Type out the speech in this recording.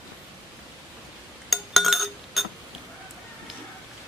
(no speech)